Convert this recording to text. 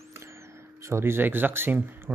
So these are exact same.